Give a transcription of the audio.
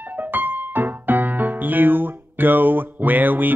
You go where we